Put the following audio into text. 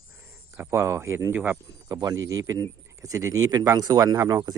ก็พอเห็นอยู่ครับกับบอลดีนี้เป็นกสิดีนี้เป็นบางส่วนนะครับเนาะ